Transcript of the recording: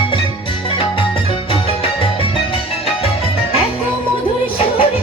এত মধুর সুর।